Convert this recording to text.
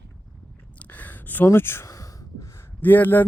Sonuç diğerlerine.